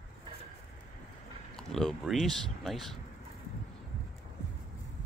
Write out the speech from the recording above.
A little breeze, nice.